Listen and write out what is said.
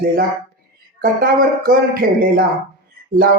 कटावर कर ठेवलेला.